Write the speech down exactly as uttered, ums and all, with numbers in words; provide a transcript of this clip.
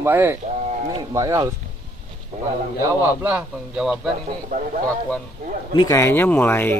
Mbak E, ini Mbak E harus tanggung jawab lah, tanggung jawabkan ini kelakuan. Ini kayaknya mulai.